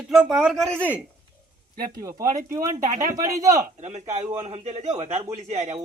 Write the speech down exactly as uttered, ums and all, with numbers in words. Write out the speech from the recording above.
એટલો પાવર કરે છે. લે પીવો પાણી, પીવો ને ટાઢા પડી દો. રમેશ કા આવ્યું સમજે લેજો, વધારે બોલી છે યાર.